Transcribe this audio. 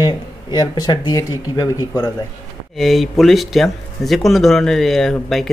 Air pressure দিয়ে এটি কীভাবে কী করা যায়। এই পলিশটা যে কোনো ধরনের বাইকের।